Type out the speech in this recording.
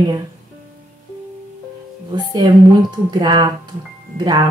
Você é muito grato, grata.